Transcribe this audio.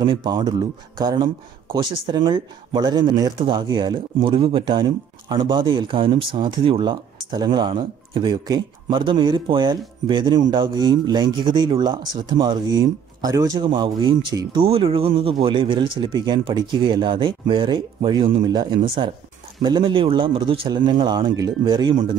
പാടുള്ളൂ. കാരണം കോശസ്തരങ്ങൾ വളരെ നേർത്തതാകയാൽ മുറിവ് പറ്റാനും അണുബാധയേൽക്കാനും സാധ്യതയുള്ള സ്ഥലങ്ങളാണ് ഇവയൊക്കെ. മർദ്ദമേറിപ്പോയാൽ വേദന ഉണ്ടാകുകയും ലൈംഗികതയിലുള്ള ശ്രദ്ധ മാറുകയും അരോചകമാവുകയും ചെയ്യും. തൂവലൊഴുകുന്നത് പോലെ വിരൽ ചലിപ്പിക്കാൻ പഠിക്കുകയല്ലാതെ വേറെ വഴിയൊന്നുമില്ല എന്ന് സാരം. മെല്ലെ മെല്ലെയുള്ള മൃദുചലനങ്ങളാണെങ്കിൽ വേറെയുമുണ്ട്.